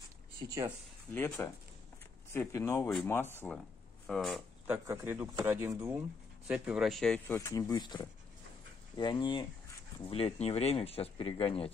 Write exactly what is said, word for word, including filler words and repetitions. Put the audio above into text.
Сейчас лето, цепи новые, масло. Э, так как редуктор один к двум, цепи вращаются очень быстро. И они в летнее время сейчас перегонять.